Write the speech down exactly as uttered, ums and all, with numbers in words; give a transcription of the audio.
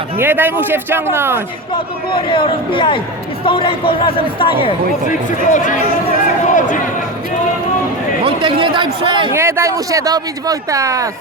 Nie daj mu się wciągnąć! Go do góry, rozbijaj! I z tą ręką razem stanie! Wojtek, nie daj przejść! Nie daj mu się dobić, Wojtas!